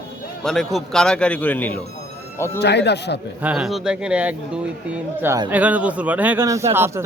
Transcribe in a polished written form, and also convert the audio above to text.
মানে খুব কারাকারি করে নিল, অথচ চাহিদার সাথে। হ্যাঁ। অথচ দেখেন 1 2 3 4 এখানে প্রচুর বাট, হ্যাঁ, এখানে 4-5টা।